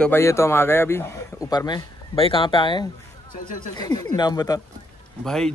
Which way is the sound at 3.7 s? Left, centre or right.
Centre.